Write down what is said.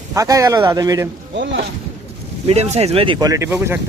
हा काय गेला दादा? Medium. बोल ना. मीडियम साईज मध्ये क्वालिटी बघू शकता.